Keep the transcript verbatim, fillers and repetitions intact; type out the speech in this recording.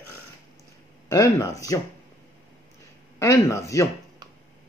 Un avion. Un avion.